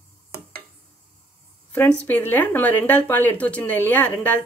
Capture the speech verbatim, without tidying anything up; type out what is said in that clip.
Friends, இப்போ இதில் நம்ம ரெண்டாவது பால் எடுத்து வச்சுருந்தோம் இல்லையா, ரெண்டாவது.